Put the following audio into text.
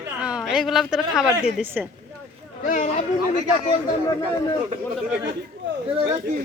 এগুলোর ভিতরে খাবার দিয়ে দিছে।